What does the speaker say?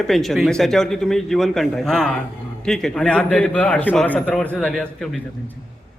Pension म्हणजे त्याच्यावरती तुम्ही जीवन कंटाय. हां. ठीक आहे. आणि आज 16-17 वर्ष झाली आज ठेवली त्या पेन्शन.